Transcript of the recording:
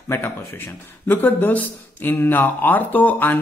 Metaposition. Look at this. In ortho and